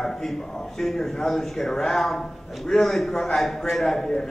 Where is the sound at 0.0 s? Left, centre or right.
Centre.